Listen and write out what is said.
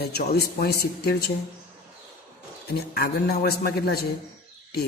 24.70 છે અને આગળના વર્ષમાં કેટલા છે?